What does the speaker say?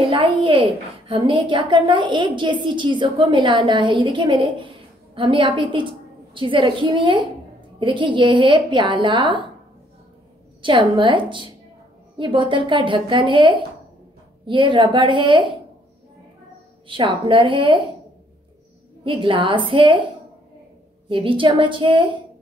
मिलाइए। हमने क्या करना है, एक जैसी चीज़ों को मिलाना है। ये देखिए हमने यहाँ पे इतनी चीज़ें रखी हुई हैं। ये देखिए, ये है प्याला, चम्मच, ये बोतल का ढक्कन है, ये रबड़ है, शार्पनर है, ये ग्लास है, ये भी चम्मच है।